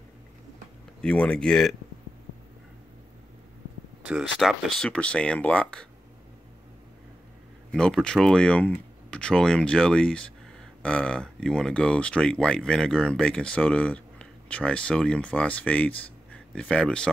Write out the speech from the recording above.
You want to get to stop the Super Saiyan block. No petroleum jellies. You want to go straight white vinegar and baking soda, trisodium phosphates, the fabric.